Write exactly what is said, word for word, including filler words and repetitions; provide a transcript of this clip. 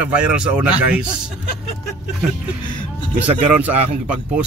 Viral sa una, guys. Bisag karon sa akong gipag-post.